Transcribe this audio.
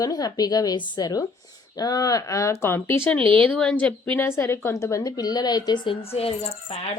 హ్యాపీగా వేస్తారు. కాంపిటీషన్ లేదు అని చెప్పినా సరే కొంతమంది పిల్లలు అయితే సిన్సియర్గా ప్యాడ్.